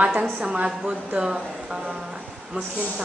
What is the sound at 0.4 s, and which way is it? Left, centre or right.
Speech, right.